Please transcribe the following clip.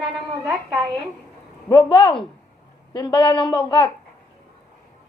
Ng ugat, kain. Bobong! Timbala ng maugat.